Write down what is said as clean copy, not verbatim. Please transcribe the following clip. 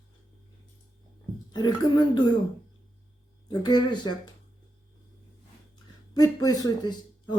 Рекомендую такий рецепт. Підписуйтесь.